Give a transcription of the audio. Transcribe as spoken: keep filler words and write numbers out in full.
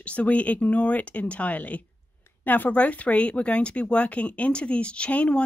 so we ignore it entirely. Now for row three, we're going to be working into these chain one.